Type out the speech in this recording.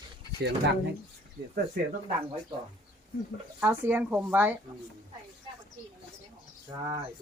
เสียงดังให้แต่เสียงต้องดังไว้ก่อน เอาเสียงข่มไว้ ใช่